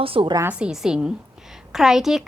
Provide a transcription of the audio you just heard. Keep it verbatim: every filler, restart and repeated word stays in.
สู่ราศีสิงห์ ใครที่